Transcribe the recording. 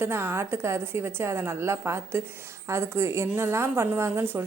தான் ஆட்டுக்கு அரிசி வச்சு அதை நல்லா பார்த்து அதுக்கு என்னெல்லாம் பண்ணுவாங்கன்னு சொல்லி.